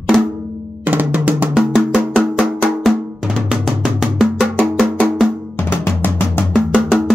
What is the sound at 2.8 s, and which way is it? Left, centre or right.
Drum, centre.